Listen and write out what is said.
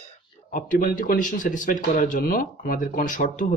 Optimality condition satisfied করার জন্য আমাদের কোন শর্ত?